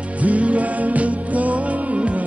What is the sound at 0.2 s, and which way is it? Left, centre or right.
Music, right.